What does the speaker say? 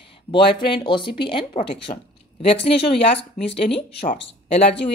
Boyfriend, OCP and protection. Vaccination, we ask missed any shots. Allergy, we